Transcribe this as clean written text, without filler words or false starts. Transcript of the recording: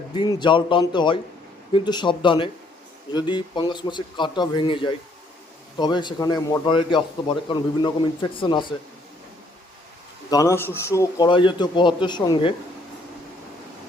একদিন জাল টানতে হয়, কিন্তু সাবধানে। যদি পাঙ্গাস মাছের কাঁটা ভেঙে যায় তবে সেখানে মর্টালিটি আসতে পারে, কারণ বিভিন্ন রকম ইনফেকশান আসে। দানা শস্য ও কড়াই জাতীয় পদার্থের সঙ্গে।